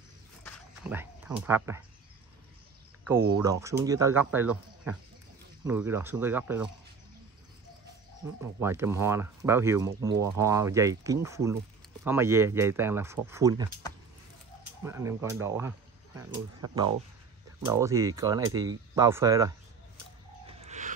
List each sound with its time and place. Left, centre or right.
0.4 s a sound: centre
0.9 s speech: centre
3.3 s speech: centre
8.4 s speech: centre
14.8 s speech: centre
20.5 s whale vocalization: centre